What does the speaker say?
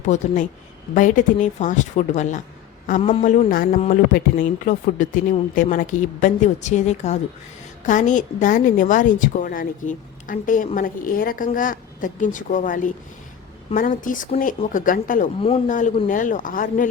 పోతున్నాయి బయట తినే ఫాస్ట్ ఫుడ్ వల్ల. అమ్మమ్మలు నాన్నమ్మలు పెట్టిన ఇంట్లో ఫుడ్ తిని ఉంటే మనకి ఇబ్బంది వచ్చేదే కాదు. కానీ దాన్ని నివారించుకోవడానికి అంటే మనకి ఏ రకంగా తగ్గించుకోవాలి? మనం తీసుకునే ఒక గంటలో 3-4 నెలలు 6 నెలలు.